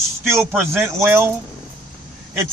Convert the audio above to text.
Still present well. It's